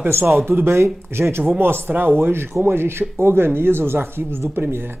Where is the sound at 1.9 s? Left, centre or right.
Right.